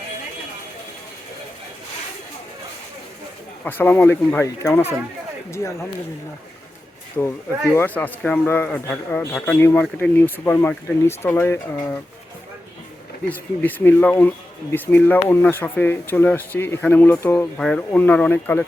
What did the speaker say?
আসসালামু আলাইকুম ভাই, কেমন আছেন? জি আলহামদুলিল্লাহ। তো ভিউয়ার্স, আজকে আমরা ঢাকা নিউ মার্কেটের নিউ সুপার মার্কেটের নিচতলায় বিসমিল্লা ওন্না শপে চলে আসছি। এখানে মূলত ভাইয়ের ওন্নার অনেক কালেকশন।